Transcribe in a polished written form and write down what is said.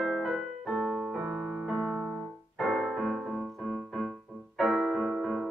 (no speech)